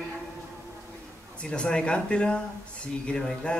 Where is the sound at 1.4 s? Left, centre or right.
Centre.